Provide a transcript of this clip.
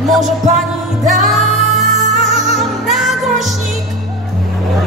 Może pani da na głośnik?